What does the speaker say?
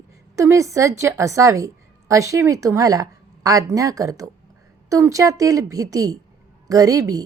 तुम्ही सज्ज असावे अशी मी तुम्हाला आज्ञा करतो. तुमच्यातील भीती, गरिबी.